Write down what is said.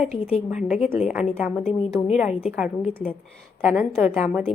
इथे एक भांडं घेतले आणि त्यामध्ये मी दोन्ही डाळी ते काढून घेतल्यात. त्यानंतर त्यामध्ये.